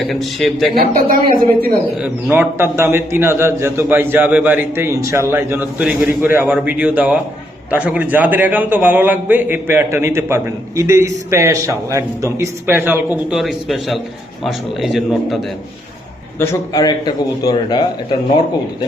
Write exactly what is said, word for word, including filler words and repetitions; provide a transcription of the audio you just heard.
দেখেন শেপ দেখেন। নটটার দামই আছে ভাই তিন হাজার। নটটার দামে তিন হাজার। যত ভাই যাবে বাড়িতে ইনশাল্লাহ, এই জন্য তৈরি করি করে আবার ভিডিও দেওয়া। তো আশা করি যাদের একান্ত ভালো লাগবে এই পেয়ারটা নিতে পারবেন। ঈদের স্পেশাল, একদম স্পেশাল কবুতর, স্পেশাল মাশাল্লাহ। এই যে নটটা দেন দর্শক, আর একটা কবুতর, এটা এটা নর কবুতর, তাই?